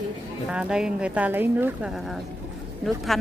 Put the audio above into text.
À, đây người ta lấy nước là nước thánh.